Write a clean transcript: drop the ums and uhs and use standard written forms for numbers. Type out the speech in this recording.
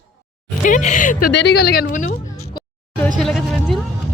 তো দেরি করলে কেন বুনু? তো সেলে কাছে পেন্সিল।